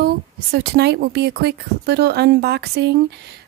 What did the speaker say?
So tonight will be a quick little unboxing.